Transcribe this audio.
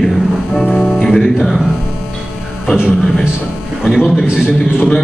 In verità, faccio una premessa. Ogni volta che si sente questo brano